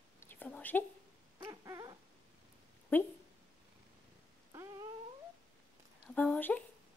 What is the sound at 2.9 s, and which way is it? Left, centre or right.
Speech, centre.